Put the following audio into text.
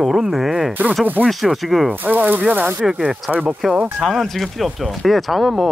얼었네. 여러분 저거 보이시죠 지금? 아이고 아이고 미안해, 안 찍을게. 잘 먹혀. 장은 지금 필요 없죠? 예, 장은 뭐.